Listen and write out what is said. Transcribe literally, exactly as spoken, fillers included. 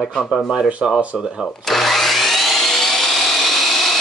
My compound miter saw also that helps.